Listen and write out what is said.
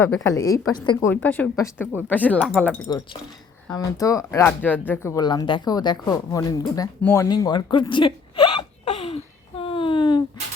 খালি এই পাশ থেকে ওই পাশে, ওই পাশ থেকে ওই পাশে লাফালাফি করছে। আমি তো রাজ্যকে বললাম, দেখো দেখো হরিণগুলো মর্নিং ওয়াক করছে।